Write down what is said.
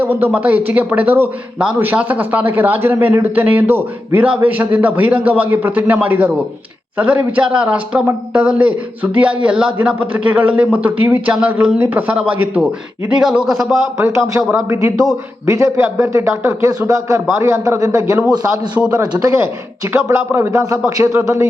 ಒಂದು ಮತ ಹೆಚ್ಚಿಗೆ ಪಡೆದರೂ ನಾನು ಶಾಸಕ ಸ್ಥಾನಕ್ಕೆ ರಾಜೀನಾಮೆ ನೀಡುತ್ತೇನೆ ಎಂದು ವೀರಾವೇಶದಿಂದ ಬಹಿರಂಗವಾಗಿ ಪ್ರತಿಜ್ಞೆ ಮಾಡಿದರು. ಸದರಿ ವಿಚಾರ ರಾಷ್ಟ್ರಮಟ್ಟದಲ್ಲಿ ಸುದ್ದಿಯಾಗಿ ಎಲ್ಲ ದಿನಪತ್ರಿಕೆಗಳಲ್ಲಿ ಮತ್ತು ಟಿವಿ ಚಾನೆಲ್ಗಳಲ್ಲಿ ಪ್ರಸಾರವಾಗಿತ್ತು. ಇದೀಗ ಲೋಕಸಭಾ ಫಲಿತಾಂಶ ಹೊರಬಿದ್ದಿದ್ದು, ಬಿಜೆಪಿ ಅಭ್ಯರ್ಥಿ ಡಾಕ್ಟರ್ ಕೆ ಸುಧಾಕರ್ ಭಾರೀ ಅಂತರದಿಂದ ಗೆಲುವು ಸಾಧಿಸುವುದರ ಜೊತೆಗೆ ಚಿಕ್ಕಬಳ್ಳಾಪುರ ವಿಧಾನಸಭಾ ಕ್ಷೇತ್ರದಲ್ಲಿ.